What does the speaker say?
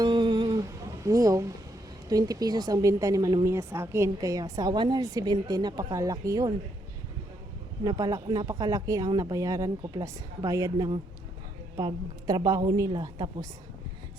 Niyog, 20 pesos ang benta ni Manumia sa akin. Kaya sa 170, napakalaki yun. Napakalaki ang nabayaran ko plus bayad ng pagtrabaho nila. Tapos